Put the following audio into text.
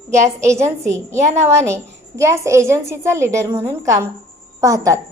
Gas agency या नावाने gas एजन्सीचा leader म्हणून काम पाहतात.